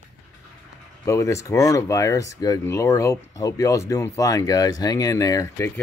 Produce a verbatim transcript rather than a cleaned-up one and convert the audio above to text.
But with this coronavirus, good Lord, hope, hope y'all's doing fine, guys. Hang in there. Take care.